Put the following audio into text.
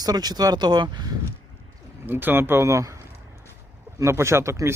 44-го. Це, напевно, на початок місяця.